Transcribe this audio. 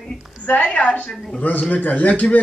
Заряженный. Развлекай. Я тебе.